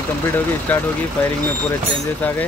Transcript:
Complete होगी, start होगी, firing में पूरे चेंजेस आ गए।